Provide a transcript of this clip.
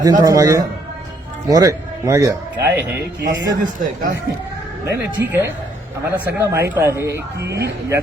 थोडा मागे मोरे, मागे या. काय आहे की हास्य दिसतंय का? नाही, ठीक आहे. आम्हाला सगळं माहीत आहे की या.